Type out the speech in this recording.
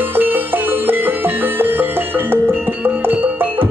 (no speech)